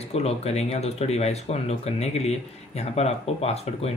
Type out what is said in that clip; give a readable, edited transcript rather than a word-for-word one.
को लॉक करेंगे। और दोस्तों डिवाइस को अनलॉक करने के लिए यहाँ पर आपको पासवर्ड को।